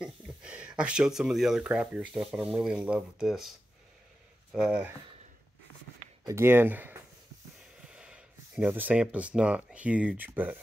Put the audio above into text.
I've showed some of the other crappier stuff, but I'm really in love with this. Again, you know, this amp is not huge, but